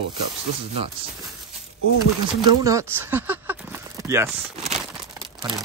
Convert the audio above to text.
Cups. This is nuts. Oh, we got some donuts. Yes. Honey.